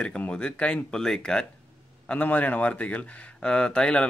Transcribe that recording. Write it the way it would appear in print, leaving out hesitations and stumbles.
இருக்கும்போது கைன் pelekat, அந்த மாதிரியான வார்த்தைகள். தைலால.